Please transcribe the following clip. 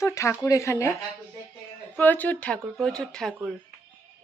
ঠাকুর এখানে, প্রচুর ঠাকুর, প্রচুর ঠাকুর।